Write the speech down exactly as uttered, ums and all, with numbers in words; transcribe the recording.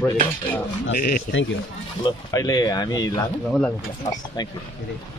Thank you. ल, अहिले हामी लागौँ। हस्, thank you.